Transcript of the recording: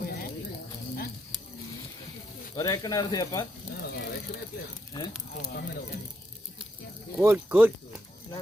Waray ka na siya pa? Good, good.